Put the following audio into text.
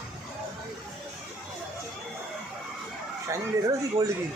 Shining देख रहे हो इसकी गोल्ड की।